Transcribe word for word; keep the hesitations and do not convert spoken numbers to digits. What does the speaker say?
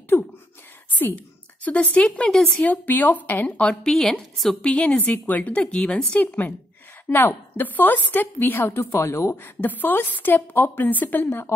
Two. See, so the statement is here P of n or P N. So P N is equal to the given statement. Now, the first step we have to follow, the first step of principal